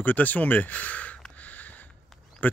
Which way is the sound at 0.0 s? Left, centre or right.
Left.